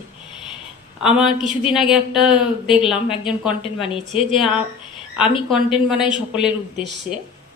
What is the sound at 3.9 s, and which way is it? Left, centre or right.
Speech, left.